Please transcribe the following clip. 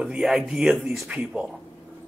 The idea of these people.